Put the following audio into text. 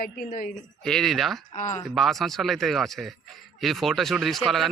కట్టిందో ఇది. ఏది ఇదా? ఇది బాగా సంవత్సరాలు అవుతుంది కావచ్చు. ఇది ఫోటో షూట్ తీసుకోవాలి కానీ.